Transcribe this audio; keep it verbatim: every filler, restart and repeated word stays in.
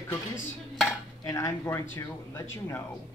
Cookies, and I'm going to let you know.